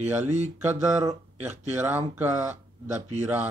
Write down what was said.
علی قدر احترام کا د پیران.